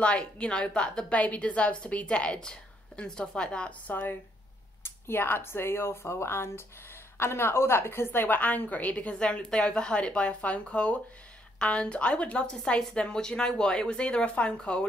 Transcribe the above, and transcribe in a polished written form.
Like, you know, that the baby deserves to be dead and stuff like that. So yeah, absolutely awful. And I mean, all that because they were angry because they overheard it by a phone call. And I would love to say to them, well, do you know what? It was either a phone call.